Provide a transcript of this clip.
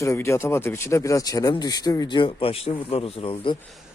Video atamadığım için de biraz çenem düştü. Video başlığı bundan uzun oldu.